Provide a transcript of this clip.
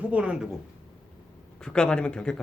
후보는 누구? 극갑 아니면 경계갑.